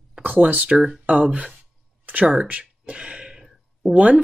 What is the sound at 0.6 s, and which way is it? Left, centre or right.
Speech, centre.